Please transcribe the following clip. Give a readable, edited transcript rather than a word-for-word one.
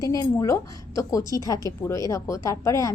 দিনের মূলো তো কচি থাকে পুরো, এ দেখো। তারপরে।